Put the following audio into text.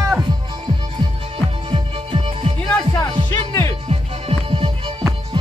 İn aşağı şimdi.